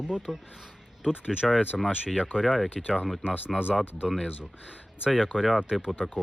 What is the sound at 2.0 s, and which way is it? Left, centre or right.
Speech, right.